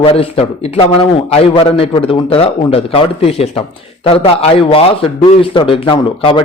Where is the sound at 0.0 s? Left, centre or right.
Left.